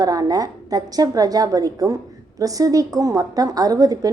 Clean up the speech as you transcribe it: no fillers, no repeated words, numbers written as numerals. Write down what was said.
தட்ச பிரஜாபதிக்கும் பிரசூதிக்கும் மொத்தம் 60 பெண்.